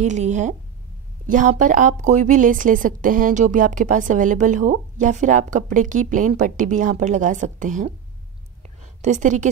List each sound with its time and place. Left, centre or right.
0.0 s a woman's voice: right